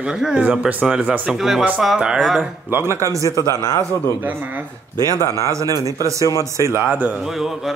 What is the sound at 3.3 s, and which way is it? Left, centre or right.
Speech, left.